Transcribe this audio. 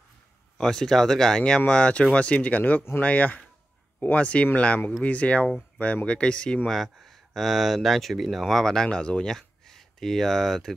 Rồi, xin chào tất cả anh em chơi hoa sim trên cả nước. Hôm nay Vũ Hoa Sim làm một cái video về một cái cây sim mà đang chuẩn bị nở hoa và đang nở rồi nhé. Thì thực